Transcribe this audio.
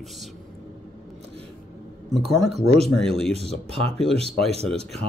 McCormick rosemary leaves is a popular spice that is